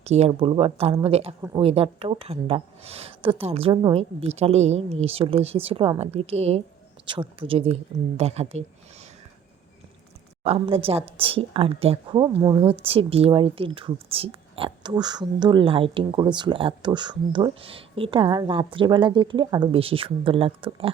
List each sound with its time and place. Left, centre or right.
0.0 s speech: right
10.4 s speech: right